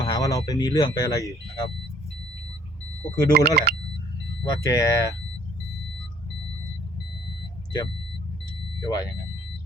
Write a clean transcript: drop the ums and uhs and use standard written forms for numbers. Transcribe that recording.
หาว่าเราไปมีเรื่องไปอะไรอีกนะครับ ก็คือดูแล้วแหละ ว่าแก จะว่ายังไง